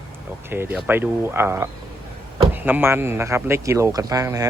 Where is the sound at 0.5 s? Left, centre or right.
Centre.